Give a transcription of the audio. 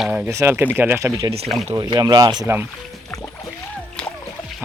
গেছে কালকে বিকালে একটা ভিডিও দিছিলাম, তো এবার আমরা আসছিলাম।